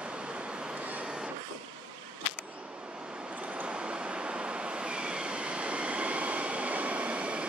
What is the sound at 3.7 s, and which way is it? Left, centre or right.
Train, right.